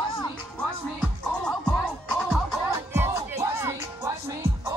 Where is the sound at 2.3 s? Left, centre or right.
Centre.